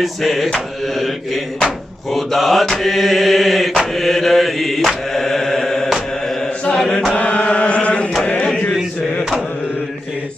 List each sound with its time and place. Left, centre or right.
0.0 s mantra: centre
7.2 s chant: left
8.2 s a sound: left